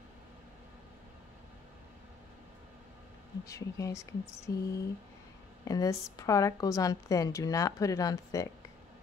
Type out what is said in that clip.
Make sure you guys can see. And this product goes on thin. Do not put it on thick.